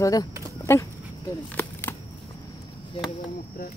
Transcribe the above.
Ten. Esperen. Ya les voy a mostrar.